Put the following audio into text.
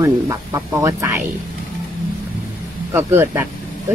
มือนแบบบ่ปอใจ๋ ก็เกิดแบบ เอ้